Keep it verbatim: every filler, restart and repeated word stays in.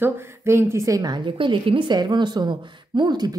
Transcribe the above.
ventisei maglie. Quelle che mi servono sono multipli.